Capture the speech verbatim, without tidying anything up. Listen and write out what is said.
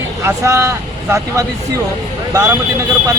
असा जातीवादी सी ओ बारामती नगरपालिका.